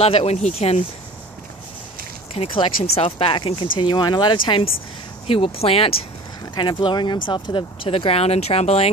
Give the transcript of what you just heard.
Love it when he can kind of collect himself back and continue on. A lot of times he will plant, kind of lowering himself to the ground and trembling.